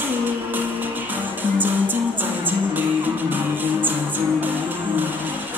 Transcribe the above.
โดนทั้งใจที่ไม่มีแค่เธอเท่านั้น